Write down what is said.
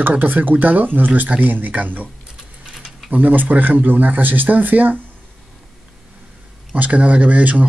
Cortocircuitado nos lo estaría indicando. Pondremos, por ejemplo, una resistencia, más que nada que veáis un